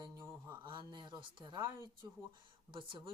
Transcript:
Нього, а не розтирають його, бо це.